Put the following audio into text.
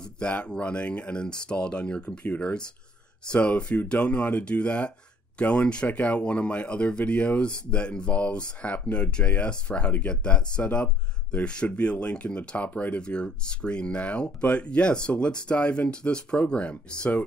That running and installed on your computers. So if you don't know how to do that, go and check out one of my other videos that involves HapNodeJS for how to get that set up. There should be a link in the top right of your screen now. But yeah, so let's dive into this program. So